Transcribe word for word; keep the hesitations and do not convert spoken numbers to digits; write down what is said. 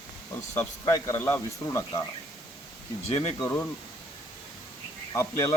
पण सबस्क्राईब करायला विसरू नका की जेणेकरून आपल्याला.